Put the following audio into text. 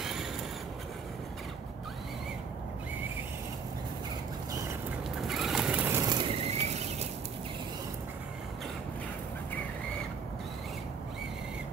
(no speech)